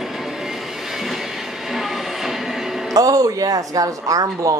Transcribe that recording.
Oh, yes, got his arm blown.